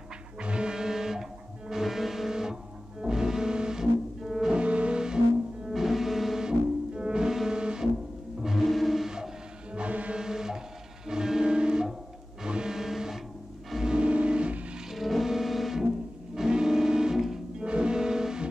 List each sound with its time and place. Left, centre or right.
0.4 s music: right
4.6 s music: right
5.7 s music: centre
7.0 s music: right
8.6 s a sound: centre
9.1 s music: centre
9.8 s music: right
10.1 s music: centre
13.8 s vehicle: right
14.9 s music: centre
16.3 s music: centre